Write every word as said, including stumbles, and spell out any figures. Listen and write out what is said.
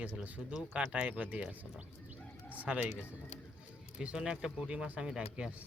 গেছিলো, শুধু কাটায় বাদিয়ে আসলো, ছাড়াই গেছিলো। পিছনে একটা পুঁটি মাছ আমি রাখি আসছি।